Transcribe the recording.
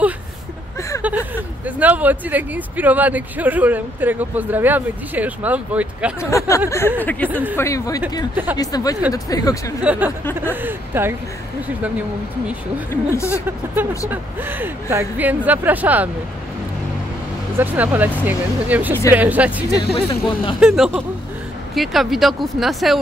Znowu odcinek inspirowany książulem, którego pozdrawiamy. Dzisiaj już mam Wojtka. Tak, jestem twoim Wojtkiem. Jestem Wojtkiem do twojego książula. Tak, musisz do mnie mówić misiu. Misiu. Tak, więc zapraszamy. Zaczyna padać śnieg, więc będziemy się sprężać. Idziemy, bo jestem głodna. No. Kilka widoków na Seul.